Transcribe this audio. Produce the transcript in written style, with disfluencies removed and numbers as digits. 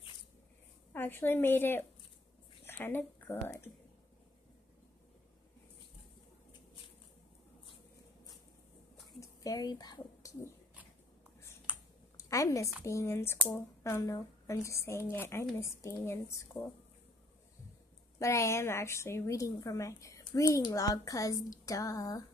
I actually made it kind of good. It's very pokey. I miss being in school. I don't know. I'm just saying it. I miss being in school. But I am actually reading for my reading log, cause duh.